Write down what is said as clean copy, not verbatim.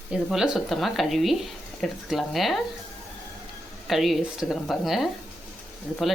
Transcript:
இது போல் சுத்தமாக கழுவி எடுத்துக்கலாங்க. கழுவி வச்சுட்டுக்கிறோம் பாருங்கள். இது போல்.